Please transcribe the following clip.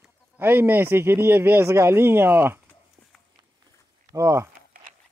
Aí, man, você queria ver as galinhas, ó. Ó.